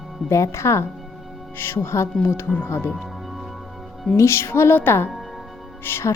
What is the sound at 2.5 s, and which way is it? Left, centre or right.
Speech, left.